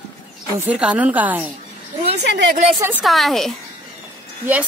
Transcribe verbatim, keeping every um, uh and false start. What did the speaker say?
तो फिर कानून कहाँ है? Rules and regulations कहाँ है? यस।